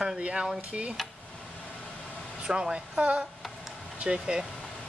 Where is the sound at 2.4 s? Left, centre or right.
Right.